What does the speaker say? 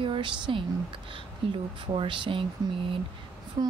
Your sink. Look for sink made from